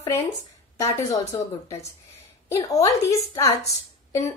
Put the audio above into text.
Friends, that is also a good touch. In all these touch, in